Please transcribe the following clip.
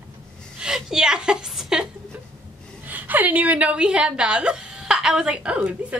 Yes. I didn't even know we had them. I was like, oh, these are